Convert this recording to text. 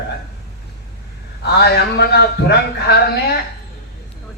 ಆ ಅಮ್ಮನ ತುರಂಕಾರನೇ.